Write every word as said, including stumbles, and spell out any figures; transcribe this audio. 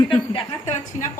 এটা দেখাতে পারছি না।